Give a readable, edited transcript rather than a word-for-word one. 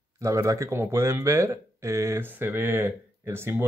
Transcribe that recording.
La verdad que como pueden ver, se ve el símbolo.